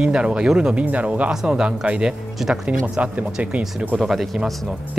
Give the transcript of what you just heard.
便だろうが夜の便だろうが、朝の段階で受託手荷物あってもチェックインすることができますので。